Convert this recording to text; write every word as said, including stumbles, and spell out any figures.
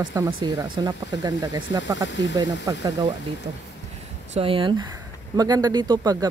Basta masira. So napakaganda guys, napakatibay ng pagkagawa dito. So ayan, maganda dito pag